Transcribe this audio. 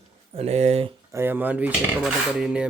અને અહીંયા માંડવી શેકવા માટે કરીને.